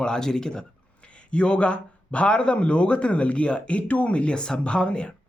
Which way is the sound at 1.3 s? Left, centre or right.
Left.